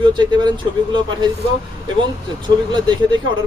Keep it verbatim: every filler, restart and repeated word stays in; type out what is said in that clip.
চাইতে পারেন, ছবিগুলো পাঠিয়ে দিব এবং ছবিগুলো দেখে দেখে অর্ডার।